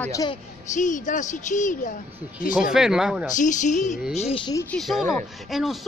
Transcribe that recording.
Cioè, sì, dalla Sicilia. Sicilia, Conferma? Verona. Sì, ci sono. Certo. E non